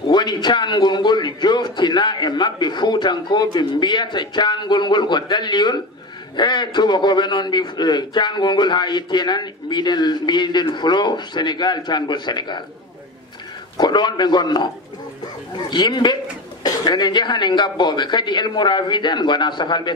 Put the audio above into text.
Woni caangol ngol joftina e maɓɓe Fuutankoɓe mbiyata caangol ngol ko dalliyol e tubakoɓe noon mbi caangol ngol ha yetti nan mbiɗen fleuve Sénégal, caangol Sénégal ko ɗon ɓe gonno. Yimɓe ene jahane gabboɓe kadi Elmoravide en gona safalɓe.